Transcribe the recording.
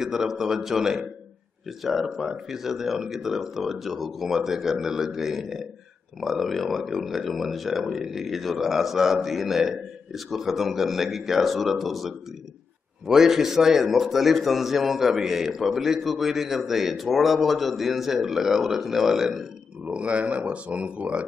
की तरफ तवज्जो नहीं, जो 4-5% है उनकी तरफ तवज्जो हुकूमतें करने लग गई हैं। तो मालूम यह हुआ कि उनका जो मंशा है वो ये कि ये जो रहा दीन है इसको ख़त्म करने की क्या सूरत हो सकती है। वही किस्सा ये मुख्तलिफ तंजीमों का भी है। ये पब्लिक को कोई नहीं करता, ये थोड़ा बहुत जो दीन से लगाव रखने वाले लोग हैं ना, बस उनको।